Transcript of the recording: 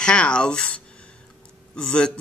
Have the